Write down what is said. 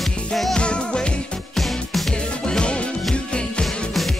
Can't get away. Can't get away. No, you can't get away.